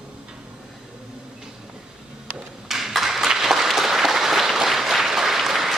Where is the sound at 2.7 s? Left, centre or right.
Centre.